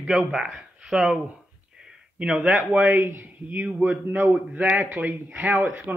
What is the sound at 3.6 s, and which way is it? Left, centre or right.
A man's voice, centre.